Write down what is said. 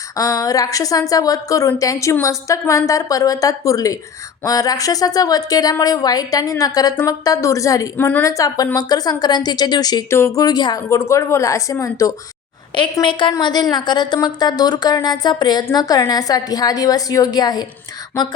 राक्षसांचा वध करून त्यांची मस्तक मंदार पर्वतात पुरले. राक्षसाचा वध केल्यामुळे वाईट आणि नकारात्मकता दूर झाली. म्हणूनच आपण मकर संक्रांतीच्या दिवशी तिळगुळ घ्या, गोड गोड बोला असे म्हणतो. एकमेकांमधील नकारात्मकता दूर करण्याचा प्रयत्न करण्यासाठी हा दिवस योग्य आहे. मकर.